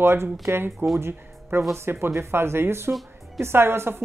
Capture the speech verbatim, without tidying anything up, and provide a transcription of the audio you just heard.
Código Q R Code para você poder fazer isso. E saiu essa